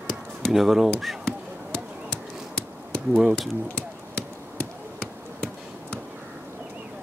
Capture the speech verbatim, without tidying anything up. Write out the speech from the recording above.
Une avalanche. Loin au-dessus de nous.